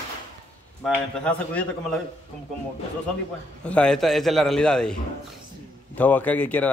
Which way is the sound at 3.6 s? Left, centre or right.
Centre.